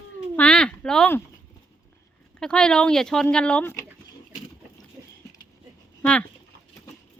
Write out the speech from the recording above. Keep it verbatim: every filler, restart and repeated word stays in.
มาลง ค่อยๆลง อย่าชนกันล้ม มา